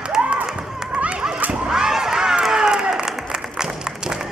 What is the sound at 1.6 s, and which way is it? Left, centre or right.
Crowd, centre.